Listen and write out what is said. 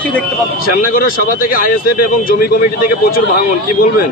দেখতে পাবেন। শ্যামনগরের সভা থেকে আইএসএফ এবং জমি কমিটি থেকে প্রচুর ভাঙন, কি বলবেন?